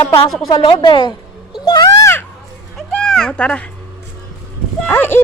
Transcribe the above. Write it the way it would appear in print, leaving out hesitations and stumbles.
Pasok ko sa loob eh. Oh, tara. Ay,